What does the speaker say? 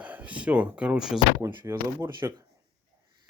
Все, короче, закончу я заборчик.